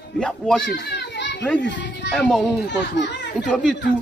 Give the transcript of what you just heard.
We have worships, praises, ɛma ɔho nkɔ soro. Nti obi tu.